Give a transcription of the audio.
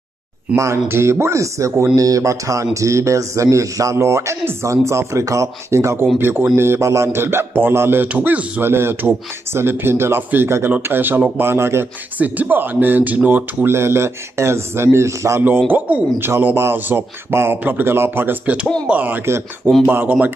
Mandibulise kuni bathandi bezemidlalo eMzantsi Afrika, ingakumbi kuni balandeli bebhola lethu kwizwe lethu. Seliphinde lafika ke lo xesha lokubana ke sidibane ndinothulele ezemidlalo ngobunjalo bazo. Baphulaphuleke lapha ke siphethe umba ke, umba.